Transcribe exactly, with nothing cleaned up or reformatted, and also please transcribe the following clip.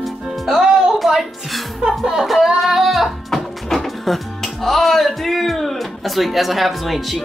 Oh my! Oh, dude! That's what, that's what happens when you cheat.